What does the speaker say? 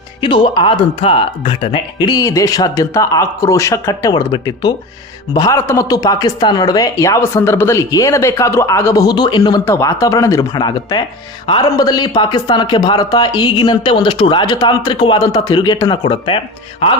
ಇದು ಆದಂಥ ಘಟನೆ. ಇಡೀ ದೇಶಾದ್ಯಂತ ಆಕ್ರೋಶ ಕಟ್ಟೆ ಒಡೆದು ಬಿಟ್ಟಿತ್ತು. ಭಾರತ ಮತ್ತು ಪಾಕಿಸ್ತಾನ ನಡುವೆ ಯಾವ ಸಂದರ್ಭದಲ್ಲಿ ಏನು ಬೇಕಾದರೂ ಆಗಬಹುದು ಎನ್ನುವಂಥ ವಾತಾವರಣ ನಿರ್ಮಾಣ ಆಗುತ್ತೆ. ಆರಂಭದಲ್ಲಿ ಪಾಕಿಸ್ತಾನಕ್ಕೆ ಭಾರತ ಈಗಿನಂತೆ ಒಂದಷ್ಟು ರಾಜತಾಂತ್ರಿಕವಾದಂಥ ತಿರುಗೇಟನ್ನು ಕೊಡುತ್ತೆ. ಆಗ.